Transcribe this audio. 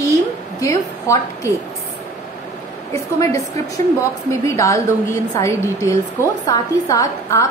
Team give hot cakes. इसको मैं description box में भी डाल दूंगी इन सारी डिटेल्स को। साथ ही साथ आप